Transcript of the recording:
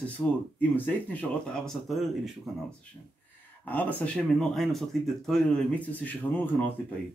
ישראל, און מען זעט נישט ער האט אהבת התורה איז נישטא קיין אהבת השם. אהבת השם איז נאר איינער וואס האט ליב די תורה און מצוות און שולחן ערוך און האט ליב א איד.